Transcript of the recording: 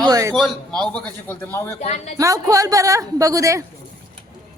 खोल माऊ बघ कशी खोलते माऊ एक खोल. माऊ खोल बरं, बघू दे.